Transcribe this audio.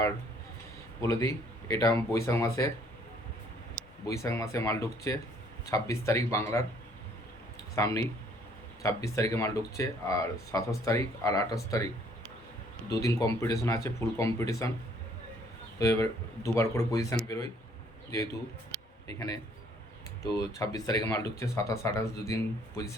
আর বলে দিই, এটা বৈশাখ মাসে মাল ঢুকছে 26 তারিখ, বাংলার সামনেই 26 তারিখে মাল ঢুকছে। আর 27 তারিখ আর 28 তারিখ দুদিন কম্পিটিশান আছে, ফুল কম্পিটিশান। তো এবার দুবার করে পজিশান বেরোয় যেহেতু এখানে, তো 26 তারিখে মাল ঢুকছে, 27 28 দুদিন পজিশান।